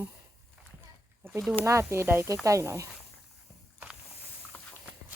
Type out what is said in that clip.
ไปดูหน้าเจไดใกล้ๆหน่อย